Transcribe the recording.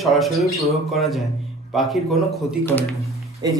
সরাসরি প্রয়োগ করা যায়, পাখির কোনো ক্ষতি করে না। এই।